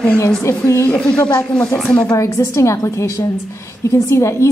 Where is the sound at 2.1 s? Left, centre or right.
Left.